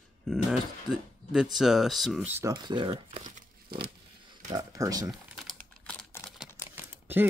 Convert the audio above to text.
And that's some stuff there for that person. Okay,